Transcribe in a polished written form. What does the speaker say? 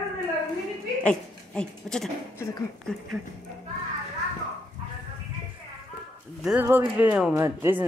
Hey, hey, muchacha, come on, come here. This is what we film. This is.